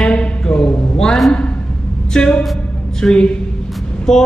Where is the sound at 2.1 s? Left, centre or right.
Left.